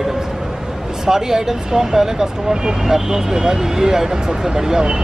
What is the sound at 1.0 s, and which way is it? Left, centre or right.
Speech, centre.